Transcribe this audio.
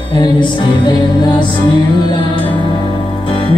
And He's given us new life.